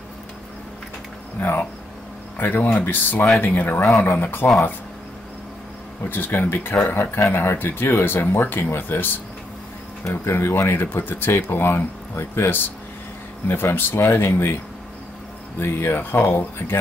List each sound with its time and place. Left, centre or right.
1.4 s speech: left
6.0 s speech: left
10.0 s speech: left
15.6 s speech: left